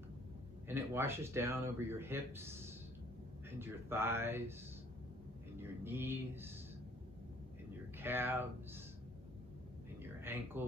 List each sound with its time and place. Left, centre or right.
0.7 s speech: centre
5.6 s speech: centre
8.0 s speech: centre
10.2 s speech: centre